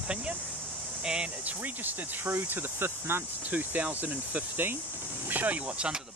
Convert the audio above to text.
Opinion, and it's registered through to the 5th month 2015. We'll show you what's under the